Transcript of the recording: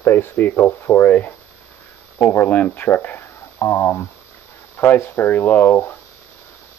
Space vehicle for a overland truck. Price very low.